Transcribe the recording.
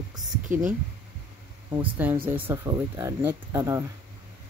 Skinny. Most times they suffer with a neck and a